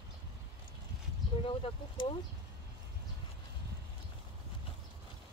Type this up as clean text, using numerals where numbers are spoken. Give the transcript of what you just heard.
이걸 여기다 꽂고.